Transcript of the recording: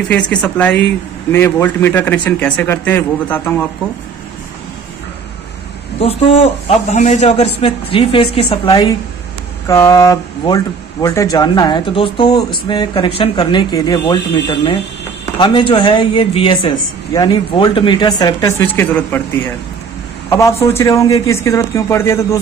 Phase की supply में volt meter connection कैसे करते हैं वो बताता हूं आपको। दोस्तों अब हमें जो अगर इसमें थ्री फेज की सप्लाई का वोल्टेज जानना है तो दोस्तों इसमें कनेक्शन करने के लिए वोल्ट मीटर में हमें जो है ये VSS यानी volt meter selector switch की जरूरत पड़ती है। अब आप सोच रहे होंगे कि इसकी जरूरत क्यों पड़ती है, तो दोस्तों।